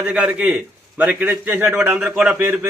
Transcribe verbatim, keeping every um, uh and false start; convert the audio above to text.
గారికి మరి ఇక్కడ చేసినటువంటి అందరికి కూడా పేరు.